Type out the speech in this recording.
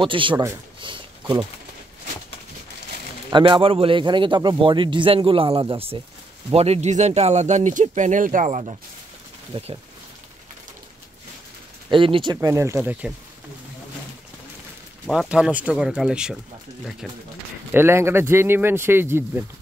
2500 টাকা। খোলো। আমি আবার বলি, এখানে কিন্তু আপনার বডির ডিজাইনগুলো আলাদা আছে, বডির ডিজাইনটা আলাদা, নিচের প্যানেলটা আলাদা। দেখেন এই যে নিচের প্যানেলটা দেখেন, মাথা নষ্ট করে কালেকশন। দেখেন এই লেহেঙ্গাটা যে নেবেন সেই জিতবেন।